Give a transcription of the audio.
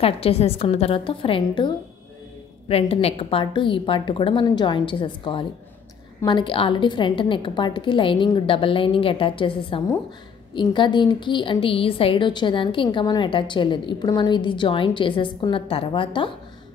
Cut చేసేసుకున్న తర్వాత front neck part, ఈ పార్ట్ కూడా మనం జాయిన్ చేసేసుకోవాలి. మనకి already front neck పార్ట్కి lining, double lining attach చేసేసాము. ఇంకా దీనికి అంటే ఈ సైడ్ వచ్చేదానికి ఇంకా మనం అటాచ్ చేయలేదు. ఇప్పుడు మనం ఇది జాయిన్ చేసేసుకున్న తర్వాత.